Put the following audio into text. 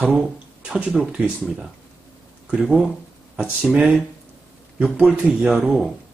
바로 켜지도록 되어 있습니다. 그리고 아침에 6V 이하로